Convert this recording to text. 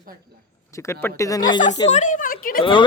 चिकटपट्टीचं नियोजन केलं. हो.